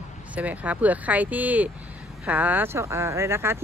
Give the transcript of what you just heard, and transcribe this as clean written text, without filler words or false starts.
ใช่ไหมคะเผื่อใครที่ หาช่องอะไรนะคะ